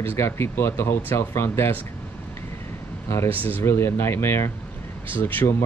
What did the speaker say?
Just got people at the hotel front desk. This is really a nightmare. This is a true